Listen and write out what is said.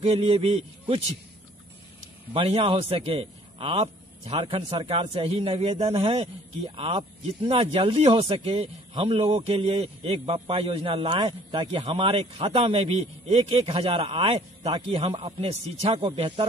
के लिए भी कुछ बढ़िया हो सके। आप झारखंड सरकार से यही निवेदन है कि आप जितना जल्दी हो सके हम लोगों के लिए एक बप्पा योजना लाएं, ताकि हमारे खाता में भी 1-1 हजार आए, ताकि हम अपने शिक्षा को बेहतर।